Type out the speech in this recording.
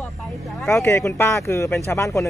ก็โอเคคุณป้าคือเป็นชาวบ้านคนหนึ่ง